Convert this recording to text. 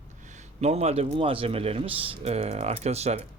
Normalde bu malzemelerimiz arkadaşlar.